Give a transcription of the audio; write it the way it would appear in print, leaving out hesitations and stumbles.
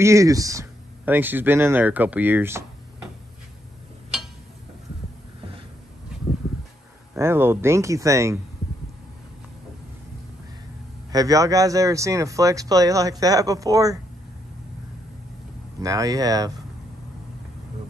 Use. I think she's been in there a couple years. That little dinky thing. Have y'all guys ever seen a flex plate like that before? Now you have.